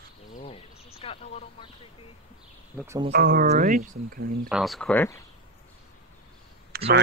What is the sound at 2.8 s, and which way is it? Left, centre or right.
Speech, centre.